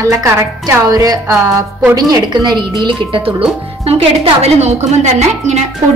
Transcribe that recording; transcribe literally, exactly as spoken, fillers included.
നല്ല കറക്റ്റ് ആ ഒരു പൊടിഞ്ഞെടുക്കുന്ന രീതിയിൽ കിട്ടത്തുള്ളൂ. നമുക്ക് എടുത്ത അവല് നോക്കുമ്പം തന്നെ ഇങ്ങനെ.